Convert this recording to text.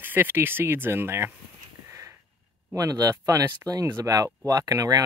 50 seeds in there. One of the funnest things about walking around